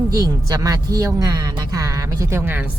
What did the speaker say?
หญิงจะมาเที่ยวงานนะคะ ไม่ใช่เที่ยวงาน